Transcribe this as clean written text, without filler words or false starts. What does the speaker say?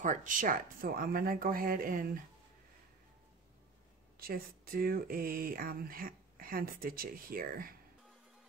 Part shut. So I'm gonna go ahead and just do a hand stitch it here.